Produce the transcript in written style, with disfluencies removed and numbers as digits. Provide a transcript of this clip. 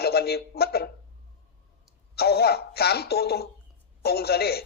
แล้ววันนี้มันเป็น เขาฮอดสามตัวตรงตรงซะเด้